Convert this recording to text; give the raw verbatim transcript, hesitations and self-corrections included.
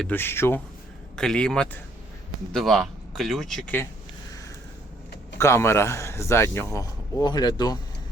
Дощу, клімат, два ключики, камера заднього огляду.